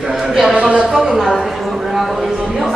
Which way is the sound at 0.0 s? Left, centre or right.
Centre.